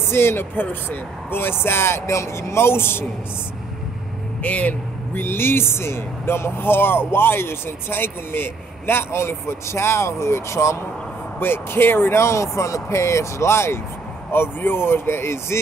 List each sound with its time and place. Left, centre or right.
0.1 s speech: left
4.4 s speech: centre